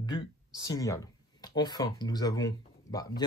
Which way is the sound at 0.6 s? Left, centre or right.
Centre.